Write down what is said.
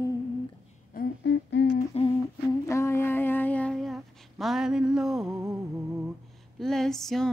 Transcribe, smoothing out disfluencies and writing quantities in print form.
Yeah. My little Lord, bless your